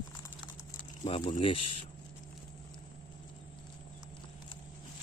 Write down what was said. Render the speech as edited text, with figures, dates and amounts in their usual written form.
Babon guys.